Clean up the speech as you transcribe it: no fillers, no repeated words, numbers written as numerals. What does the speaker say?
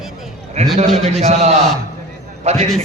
2 నిమిషాల 10.